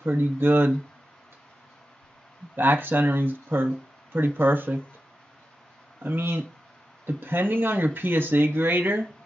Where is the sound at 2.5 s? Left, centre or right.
Right.